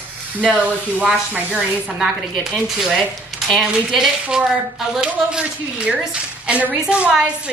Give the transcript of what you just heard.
know if you watched my journey, so I'm not gonna get into it. And we did it for a little over 2 years. And the reason why I switched